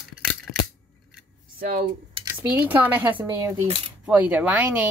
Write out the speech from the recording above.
So, Speedy Comet has immunity for either Lion.